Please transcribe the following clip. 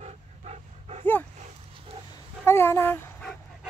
Ja. Hi Jana.